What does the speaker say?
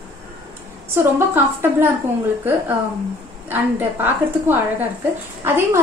So ரொம்ப கம்ஃபர்டபுளாக இருக்கும் உங்களுக்கு. அண்ட் பார்க்கறதுக்கும் அழகாக இருக்குது. அதே மாதிரி.